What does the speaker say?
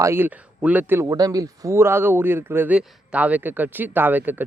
வாயில் உள்ளத்தில் உடம்பில் பூராக ஊறியிருக்கிறது தவெக கட்சி, தவெக கட்சி.